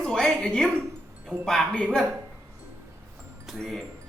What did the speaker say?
สวยอย่ายิ้มอย่าหุบปากดิเพื่อน นี่